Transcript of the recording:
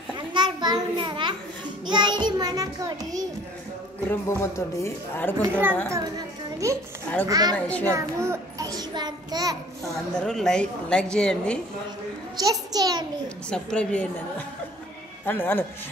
అందరు బాగున్నారా? ఇక ఇది మన కోడి. గుర్రం బొమ్మతోటి ఆడుకుంటున్నా. ఆడుకుంటున్న యశ్వంత్. యశ్వంత్. అందరూ లైక్ చేయండి, చేయండి, సబ్స్క్రైబ్ చేయండి. అను అను.